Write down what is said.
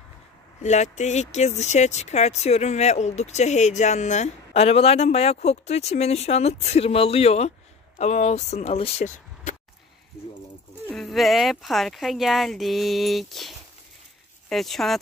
Latte'yi ilk kez dışarı çıkartıyorum ve oldukça heyecanlı. Arabalardan bayağı korktuğu için beni şu anda tırmalıyor. Ama olsun, alışır. Ve parka geldik. Evet, şu anda.